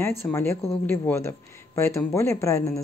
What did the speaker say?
Молекулы углеводов, поэтому более правильно.